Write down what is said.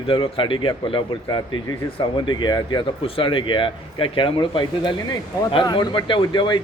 विदर्भ खाडे घ्या कोल्हापूरचा, तेजस्वी सावंत घ्या, ते आता कुसाळे घ्या, त्या खेळामुळे फायदे झाले नाही. अहो, आता आज मोठमोठ्या उद्योगा.